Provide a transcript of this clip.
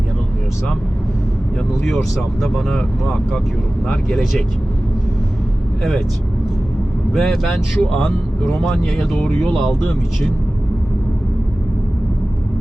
Yanılmıyorsam, yanılıyorsam da bana muhakkak yorumlar gelecek. Evet. Ve ben şu an Romanya'ya doğru yol aldığım için.